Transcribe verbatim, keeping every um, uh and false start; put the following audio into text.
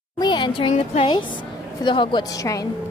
We are entering the place for the Hogwarts train.